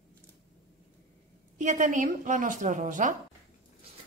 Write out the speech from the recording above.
I ja tenim la nostra rosa.